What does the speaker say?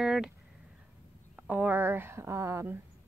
Or